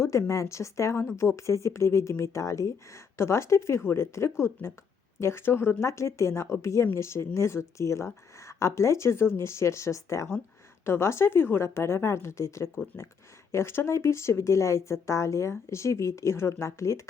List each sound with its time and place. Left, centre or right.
0.0 s a woman's voice: left